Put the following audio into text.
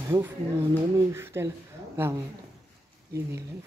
Heel veel nog meer vertellen waarom jullie leven.